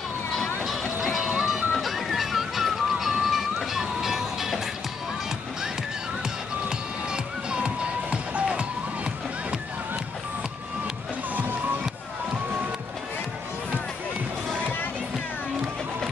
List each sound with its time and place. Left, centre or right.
1.0 s music: centre
6.7 s music: right